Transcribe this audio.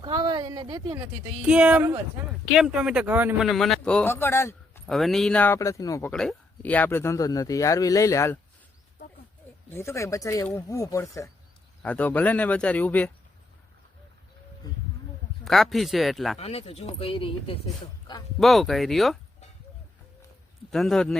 ખાવા એને દેતી નથી તો ઈ કેમ? બરોબર છે ને? કેમ ટમેટા ખાવાની મને મને તો પકડ હાલ. હવે ની ના આપણાથી ન પકડાય, એ આપણે ધંધો જ નથી. આરવી લઈ લે હાલ. નહીં તો કઈ બચારી ઊભવું પડશે. હા તો ભલે ને બચારી ઉભે, કાફી છે એટલા. આને તો જો કઈ રીતે છે તો. બહુ કરી હો, ધંધો જ નહીં.